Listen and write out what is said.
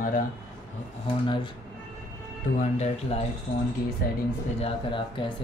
हमारा Honor 200 light phone की settings पे जाकर आप कैसे।